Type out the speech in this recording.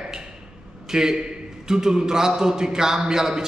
che tutto d'un tratto ti cambia la